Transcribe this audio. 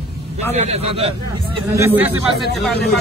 Mesye, se pa.